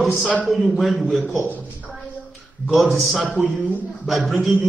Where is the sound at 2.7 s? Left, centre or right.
Centre.